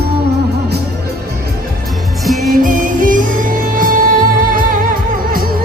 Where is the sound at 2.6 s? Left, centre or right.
Right.